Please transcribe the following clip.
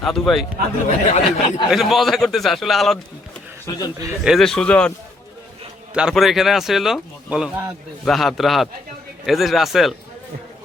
আদু ভাই এই যে মজা করতেছে আসলে আলাদা। এই যে সুজন, তারপরে এখানে আছে হলো বলো রাহাত, রাহাত, এই যে রাসেল।